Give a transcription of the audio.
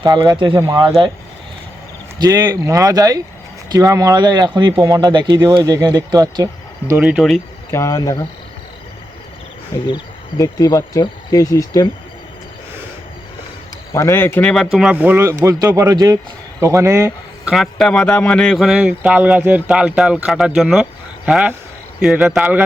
তাল গাছে এসে মারা যায়। যে মারা যায়, কীভাবে মারা যায় এখনই প্রমাণটা দেখিয়ে দেবো। যেখানে দেখতে পাচ্ছ দড়ি টড়ি, ক্যামেরাম্যান দেখা, এই যে দেখতেই পাচ্ছ সেই সিস্টেম। মানে এখানে এবার তোমরা বলতেও পারো যে ওখানে কাঠটা বাঁধা, মানে ওখানে তাল গাছের তাল টাল কাটার জন্য। হ্যাঁ, এটা তাল গাছ।